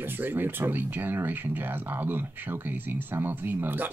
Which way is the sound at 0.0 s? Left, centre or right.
Right.